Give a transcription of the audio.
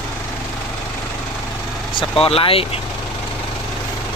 สปอตไลท์